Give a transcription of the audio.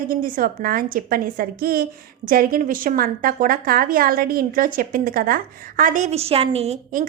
జరిగింది స్వప్న అని చెప్పనేసరికి జరిగిన విషయం అంతా కూడా కావ్య ఆల్రెడీ ఇంట్లో చెప్పింది కదా, అదే విషయాన్ని ఇంకా.